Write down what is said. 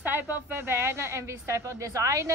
Type of van and this type of design.